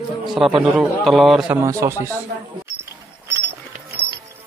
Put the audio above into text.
Sarapan dulu telur sama sosis.